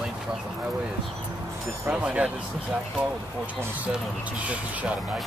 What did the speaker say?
Lanes across the highway is just. Friend of mine had this exact car with a 427 with a 250 shot of nitrous.